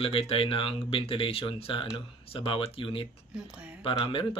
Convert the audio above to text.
Lagay tayo ng ventilation sa bawat unit para meron pa.